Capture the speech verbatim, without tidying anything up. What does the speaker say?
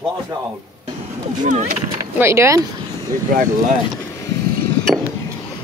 What's not on? What are you doing? What are you doing? We bridle there.